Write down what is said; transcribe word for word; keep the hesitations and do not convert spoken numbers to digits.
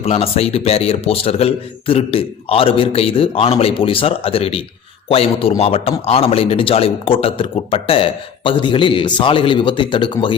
Side barrier போஸ்டர்கள் திருட்டு, ஆறு பேர் கைது, ஆனைமலை போலீசார் அதிரடி. கோயமுத்தூர் மாவட்டம் ஆனைமலை நெடுஞ்சாலை உட்கோட்டத்திற்குட்பட்ட பகுதிகளில் சாலைகளில் விபத்தை தடுக்கும் வகையில்.